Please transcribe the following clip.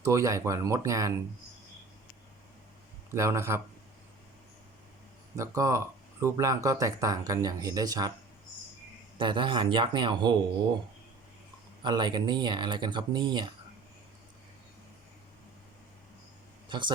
ตัวใหญ่กว่ามดงาน แล้วนะครับ แล้วก็รูปร่างก็แตกต่างกันอย่างเห็นได้ชัด แต่ทหารยักษ์เนี่ยโอ้โห อะไรกันเนี่ย อะไรกันครับเนี่ย ชัก